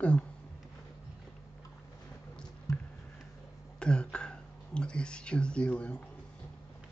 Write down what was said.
Так, вот я сейчас сделаю.